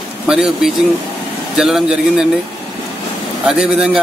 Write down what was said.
మరియు బీచింగ్ జల్లడం జరిగిందండి. అదేవిధంగా.